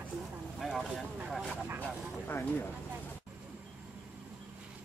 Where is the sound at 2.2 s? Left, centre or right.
Left.